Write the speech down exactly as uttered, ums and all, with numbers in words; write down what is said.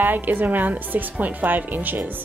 Bag is around six point five inches.